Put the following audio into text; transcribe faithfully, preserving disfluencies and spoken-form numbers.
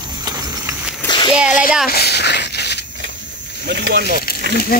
Yeah, like that. Ma do one more.